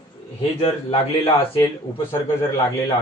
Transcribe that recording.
हे जर लागलेला असेल, उपसर्ग जर लागलेला.